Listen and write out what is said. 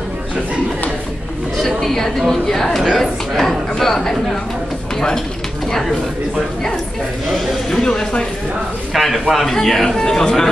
Shati, yeah, then you, yeah, yeah. Well, I don't know. Yeah. Yeah. Yeah, it's good. Did we do it last night? Kind of. Well, I mean, yeah.